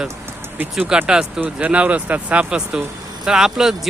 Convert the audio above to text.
बिच्छू काटा असतो, जनावर असतात, साप असतो, तर आपलं.